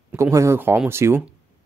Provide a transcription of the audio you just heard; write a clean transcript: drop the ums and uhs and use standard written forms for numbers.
Cũng hơi hơi khó một xíu.